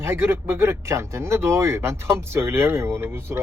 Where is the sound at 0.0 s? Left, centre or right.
Right.